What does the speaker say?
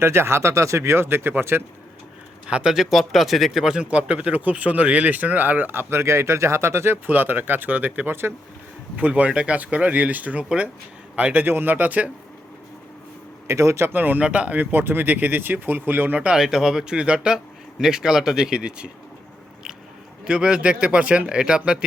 এটা যে হাতাটা আছে ভিউয়ার্স দেখতে পাচ্ছেন, হাতার যে কপটা আছে দেখতে পাচ্ছেন, কপটার ভিতরে খুব সুন্দর রিয়েল স্টোনের। আর আপনার গায়ে এটার যে হাতাটা আছে ফুল হাতাটা কাজ করা দেখতে পাচ্ছেন, ফুল বডিটা কাজ করা রিয়েল স্টোনের উপরে। আর এটা যে ওড়নাটা আছে, এটা হচ্ছে আপনার ওড়নাটা। আমি প্রথমে দেখিয়ে দিচ্ছি ফুল খুলে ওড়নাটা। আর এটা হবে চুড়িদারটা। নেক্সট কালারটা দেখিয়ে দিচ্ছি। তো বেশ দেখতে পাচ্ছেন এটা আপনার।